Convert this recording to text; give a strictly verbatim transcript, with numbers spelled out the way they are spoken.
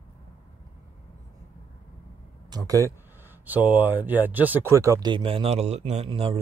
Okay, so, uh, yeah, just a quick update, man. Not a, not, not really.